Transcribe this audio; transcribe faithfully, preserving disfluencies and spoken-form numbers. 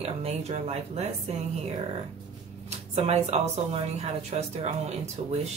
A major life lesson here. Somebody's also learning how to trust their own intuition.